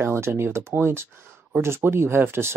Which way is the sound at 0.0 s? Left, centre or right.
Right.